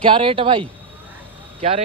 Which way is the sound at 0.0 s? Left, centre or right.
Centre.